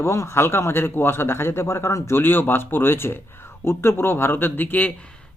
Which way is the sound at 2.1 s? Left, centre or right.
Left.